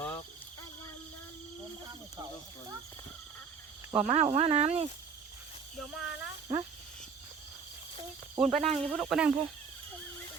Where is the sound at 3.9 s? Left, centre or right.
Centre.